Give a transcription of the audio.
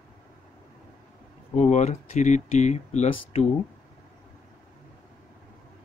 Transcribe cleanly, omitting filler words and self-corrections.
over 3t plus 2.